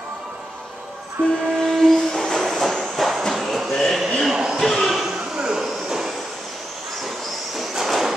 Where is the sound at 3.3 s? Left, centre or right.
Centre.